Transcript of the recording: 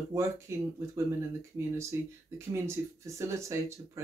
Working with women in the community facilitator.